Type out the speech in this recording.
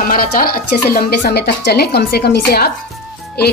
हमारा अचार अच्छे से लंबे समय तक चले, कम से कम इसे आप 1